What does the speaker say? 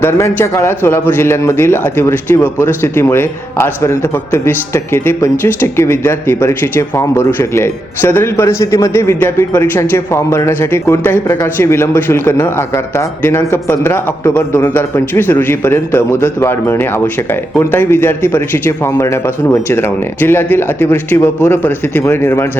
दरम्यानच्या काळात सोलापूर जिल्ह्यांमधील अतिवृष्टी व पूरस्थितीमुळे आजपर्यंत फक्त 20% ते 25% विद्यार्थी परीक्षेचे फॉर्म भरू शकले आहेत. सदरील परिस्थितीमध्ये विद्यापीठ परीक्षांचे फॉर्म भरण्यासाठी कोणत्याही प्रकारचे विलंब शुल्क न आकारता दिनांक 15 ऑक्टोबर 2025 रोजीपर्यंत मुदत वाढ मिळणे आवश्यक आहे. कोणताही विद्यार्थी परीक्षेचे फॉर्म भरण्यापासून वंचित राहू नये. जिल्ह्यातील अतिवृष्टी व पूर परिस्थितीमुळे निर्माण.